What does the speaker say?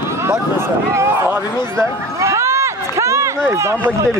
Bak mesela abimi izle. Cut! Cut! Zampa gidebilir.